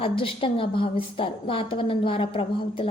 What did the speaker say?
అదృష్టంగా భావిస్తారు. వాతావరణం ద్వారా ప్రభావితులు.